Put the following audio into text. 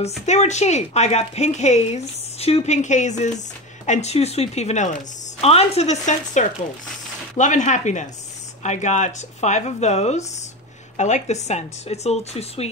They were cheap. I got Pink Haze, 2 Pink Hazes, and 2 Sweet Pea Vanillas. On to the scent circles. Love and Happiness. I got 5 of those. I like the scent. It's a little too sweet.